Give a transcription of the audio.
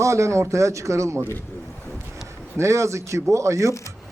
Halen ortaya çıkarılmadı. Ne yazık ki bu ayıp.